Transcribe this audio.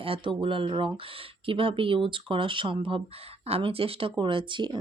এতগুলো রং কিভাবে ইউজ করা সম্ভব? আমি চেষ্টা করেছি।